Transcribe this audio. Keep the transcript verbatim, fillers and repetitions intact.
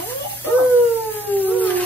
Ooh.